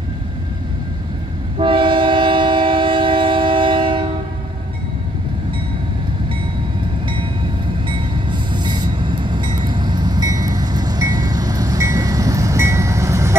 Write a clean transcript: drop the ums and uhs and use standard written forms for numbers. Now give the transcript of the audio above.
(no speech)